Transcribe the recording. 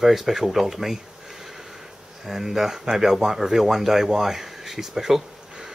Very special doll to me, and maybe I might reveal one day why she's special.